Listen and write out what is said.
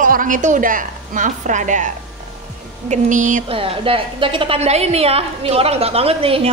Orang itu udah, maaf, rada genit. Ya, udah kita tandain nih ya, ini orang nggak banget nih. Ini.